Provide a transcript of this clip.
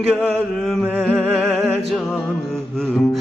Görme canım.